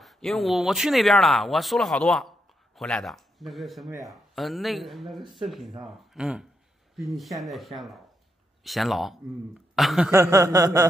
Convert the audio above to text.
因为我去那边了，我收了好多回来的。那个什么呀？那个视频上，比你现在显老。显老。嗯。